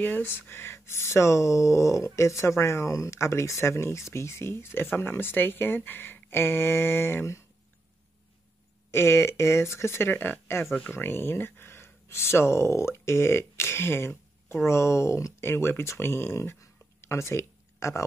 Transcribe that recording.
So it's around, I believe, 70 species, if I'm not mistaken. And it is considered an evergreen. So it can grow anywhere between, I'm gonna say, about